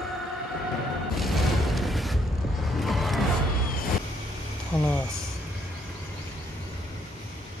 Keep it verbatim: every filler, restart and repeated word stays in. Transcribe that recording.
ફણસ.